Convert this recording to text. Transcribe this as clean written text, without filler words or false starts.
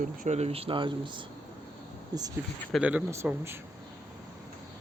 Şöyle vişne ağacımız. Mis gibi küpelerim nasıl olmuş?